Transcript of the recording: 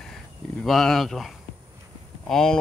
These vines are all